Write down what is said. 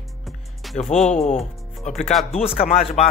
Eu vou aplicar duas camadas de